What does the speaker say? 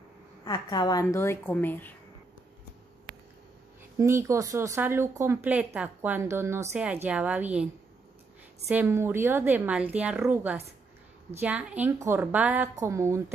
Acabando de comer. Ni gozó salud completa cuando no se hallaba bien. Se murió de mal de arrugas, ya encorvada como un.